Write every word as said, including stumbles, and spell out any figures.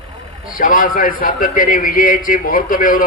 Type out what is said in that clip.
शबास आहे. सातत्याने विजयाचे मुहूर्त मिळवलं.